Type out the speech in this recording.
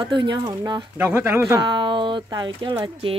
Ob tug nyob hauv no thau taws coj los cev.